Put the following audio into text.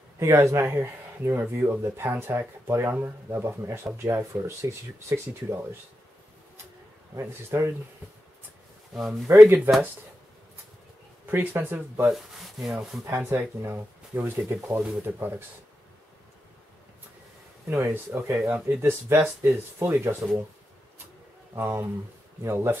Hey guys, Matt here. I'm doing a review of the Pantac body armor that I bought from Airsoft GI for $62. Alright, let's get started. Very good vest. Pretty expensive, but you know, from Pantac, you know, you always get good quality with their products. Anyways, okay, this vest is fully adjustable. You know, left